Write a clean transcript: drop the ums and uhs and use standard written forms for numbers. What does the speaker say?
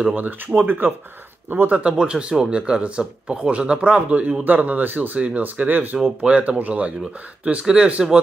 Чмобиков. Ну, вот это больше всего, мне кажется, похоже на правду, и удар наносился именно, скорее всего, по этому же лагерю. То есть, скорее всего,